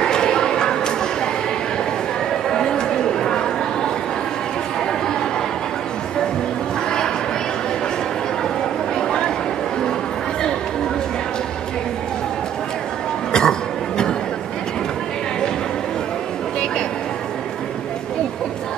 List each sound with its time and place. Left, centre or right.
0.0 s a sound: centre
2.5 s chatter: centre
8.9 s chatter: centre
13.3 s cough: centre